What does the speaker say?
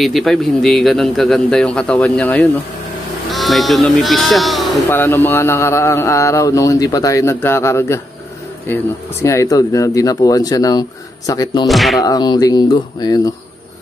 85, hindi ganun kaganda yung katawan niya ngayon, no? Medyo numipis siya kumpara ng mga nakaraang araw nung hindi pa tayo nagkakarga. Ayan, no? Kasi nga ito, dinapuan siya ng sakit nung nakaraang linggo. Ayan, no?